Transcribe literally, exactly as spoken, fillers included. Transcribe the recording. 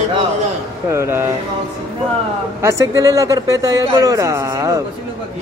Colorado. Acéptele la carpeta ahí al Colorado.